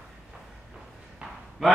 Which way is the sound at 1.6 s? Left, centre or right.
Centre.